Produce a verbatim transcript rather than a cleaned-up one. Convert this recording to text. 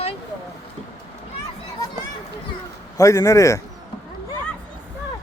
Haydi nereye?